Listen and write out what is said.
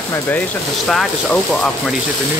Mee bezig. De staart is ook al af, maar die zit er nu.